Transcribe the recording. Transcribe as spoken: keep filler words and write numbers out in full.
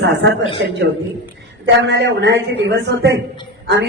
सहा सात वर्षांची होती. त्या म्हणाल्या, उन्हाळ्याचे दिवस होते, आम्ही.